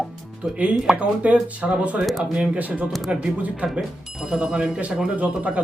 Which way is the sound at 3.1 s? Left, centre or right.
Right.